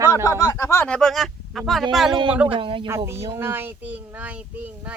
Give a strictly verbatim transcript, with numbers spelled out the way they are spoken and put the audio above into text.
พ่อพ่อพ่ออ่ะพ่อไหนเบิ่งอ่ะอ่ะพ่อไหนป้าลุงบังลุง พี่น้องเอ้ยอยู่ห่ม อ่ะติง ยุง หน่อยติงหน่อยติงหน่อย.